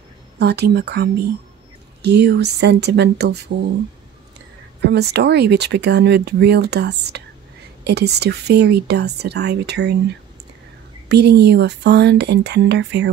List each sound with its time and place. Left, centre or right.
0.4 s speech: right
4.8 s speech: right
11.1 s speech: right